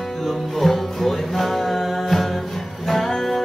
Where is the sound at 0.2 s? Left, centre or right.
Centre.